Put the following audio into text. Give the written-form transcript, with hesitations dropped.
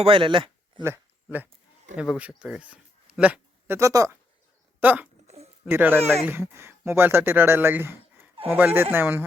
Mobile आहे, ले ले ले. हे बघू शकतो guys. ले येतो तो तो ती रडायला लागली, मोबाईलसाठी रडायला लागली, मोबाईल देत नाही म्हणून.